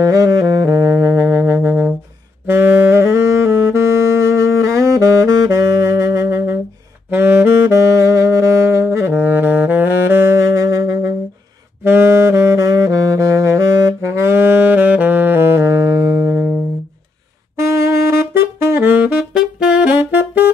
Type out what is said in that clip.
(no speech)